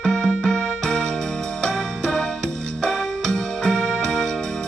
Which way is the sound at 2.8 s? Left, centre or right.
Centre.